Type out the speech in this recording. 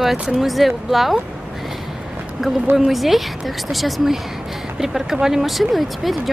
Называется Музей Блау, голубой музей. Так что сейчас мы припарковали машину и теперь идем.